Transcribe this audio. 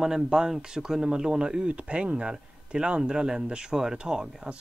Man en bank så kunde man låna ut pengar till andra länders företag. Alltså.